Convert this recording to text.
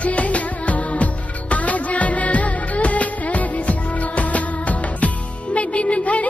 आ जाना अब तरसा। मैं दिन भर।